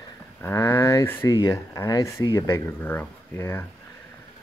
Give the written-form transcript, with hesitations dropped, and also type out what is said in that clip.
I see you. I see you, beggar girl. Yeah.